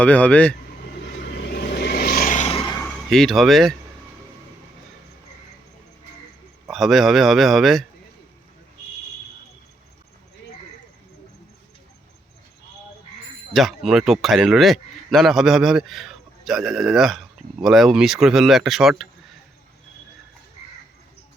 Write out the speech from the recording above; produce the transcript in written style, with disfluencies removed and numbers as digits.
হবে হবে, হিট হবে, হবে হবে হবে হবে। যা, মনে হয় টোপ খাই নিল রে। না না, হবে হবে হবে। যা যা যা যা যা, বলাইবাবু মিস করে ফেললো একটা শট।